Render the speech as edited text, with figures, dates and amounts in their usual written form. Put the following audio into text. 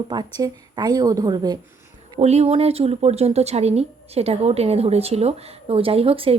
পাচ্ছে তাই ও ধরবে। অলি বোনের চুল পর্যন্ত ছাড়িনি, সেটাকেও টেনে ধরেছিল। তো যাই হোক, সেই।